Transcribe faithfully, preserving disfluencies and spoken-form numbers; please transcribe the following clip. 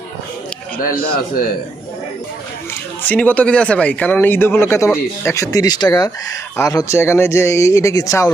ডালটা আছে। চিনি কত কেজি আছে ভাই? কারণ ঈদ উপলক্ষে তো একশো তিরিশ টাকা। আর হচ্ছে এখানে যে এই- এটা কি চাউল?